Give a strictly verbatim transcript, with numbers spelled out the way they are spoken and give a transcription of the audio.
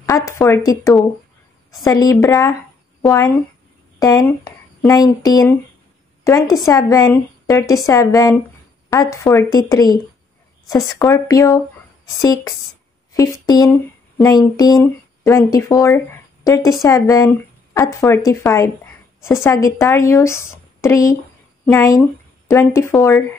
at forty-two. Sa Libra, one, ten, nineteen, twenty-seven, thirty-seven, at forty-three. Sa Scorpio, six, fifteen, nineteen, twenty-four, thirty-seven, at forty-five. Sa Sagittarius, three, nine, twenty-four,